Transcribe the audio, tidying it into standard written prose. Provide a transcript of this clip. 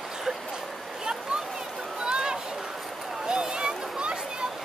Я помню эту башню. И эту башню я.